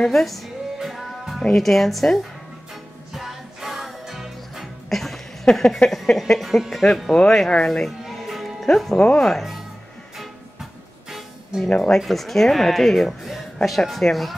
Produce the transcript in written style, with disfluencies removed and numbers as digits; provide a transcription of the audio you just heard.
Nervous? Are you dancing? Good boy, Harlie. Good boy. You don't like this camera, do you? Hush up, Sammy.